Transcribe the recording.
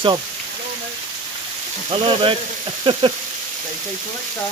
Tom. Hello, mate. Hello, mate. Stay safe till next time.